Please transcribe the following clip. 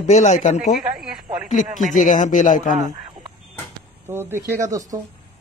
Bell icon को click कीजिएगा, यहाँ बेल आइकन है। तो देखिएगा दोस्तों।